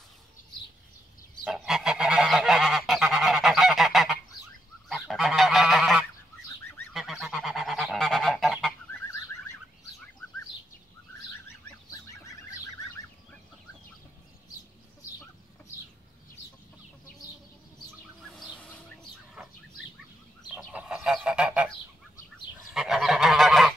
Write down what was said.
(no speech)